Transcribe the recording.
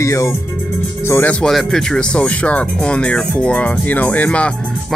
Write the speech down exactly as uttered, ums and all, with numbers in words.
So that's why that picture is so sharp on there for, uh, you know, and my, my